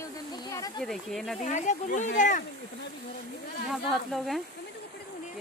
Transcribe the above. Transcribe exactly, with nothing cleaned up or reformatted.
ये देखिए नदी है, यहाँ बहुत लोग हैं।